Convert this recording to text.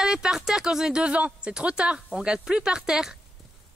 Regarder par terre quand on est devant, c'est trop tard. On regarde plus par terre.